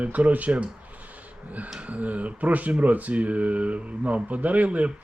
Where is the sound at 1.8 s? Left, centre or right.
Right.